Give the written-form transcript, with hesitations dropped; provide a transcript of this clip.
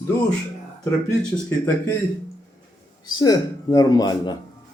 Душ тропічний такий, все нормально.